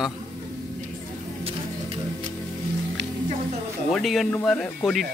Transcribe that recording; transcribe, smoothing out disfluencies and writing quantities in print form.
ಓಡಿಗಂಡು ಮಾರೆ ಕೋಡಿ.